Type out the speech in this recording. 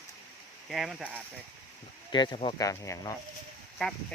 แกะให้มันสะอาดไป แกะเฉพาะกลางแห้งเนาะ ครับ